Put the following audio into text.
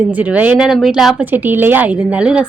செஞ்சிருவேன். ஏன்னா நம்ம வீட்டில் ஆப்பச்சட்டி இல்லையா, இருந்தாலும் நான்.